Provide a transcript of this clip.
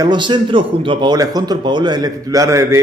Carlos Centro, junto a Paola Jontor. Paola es la titular de